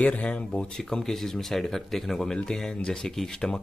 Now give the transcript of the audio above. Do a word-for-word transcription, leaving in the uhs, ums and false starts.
हैं, बहुत सी कम केसेस में साइड इफेक्ट देखने को मिलते हैं, जैसे कि स्टमक।